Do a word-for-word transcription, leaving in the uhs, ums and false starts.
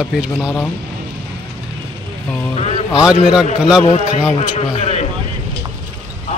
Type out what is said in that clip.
Page बना रहा हूँ और आज मेरा गला बहुत ख़राब हो चुका है।